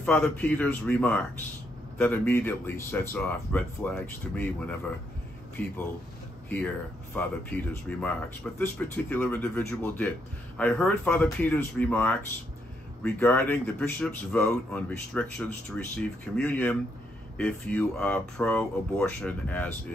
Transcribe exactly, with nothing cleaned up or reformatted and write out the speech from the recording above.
Father Peter's remarks. That immediately sets off red flags to me whenever people hear Father Peter's remarks. But this particular individual did. I heard Father Peter's remarks regarding the bishop's vote on restrictions to receive communion if you are pro-abortion, as